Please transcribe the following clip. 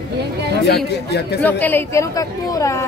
Sí, los que le hicieron captura.